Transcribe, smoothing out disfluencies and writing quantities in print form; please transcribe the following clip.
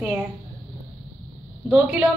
हैं। 2 किलो।